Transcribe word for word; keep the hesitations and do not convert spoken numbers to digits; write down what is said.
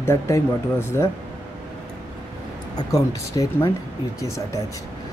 That time what was the account statement which is attached.